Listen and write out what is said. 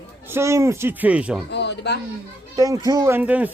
Same situation. Oh, di ba? Thank you and then.